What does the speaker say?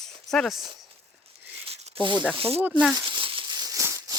Зараз погода холодна.